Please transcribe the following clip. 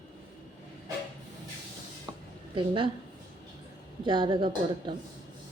ஓகேங்களா? ஜாதக பொருத்தம்.